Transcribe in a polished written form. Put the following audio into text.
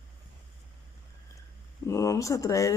Nos vamos a traer.